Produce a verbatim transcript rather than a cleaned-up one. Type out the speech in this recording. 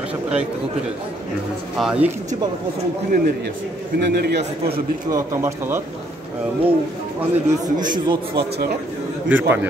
Проектти кылып беребиз. А экинчи багыт болсо, бул күн энергиясы. Күн энергиясы тоже бир киловаттан башталат. Могу панель өзү үч жүз отуз ватт чыгарат. Бир панель.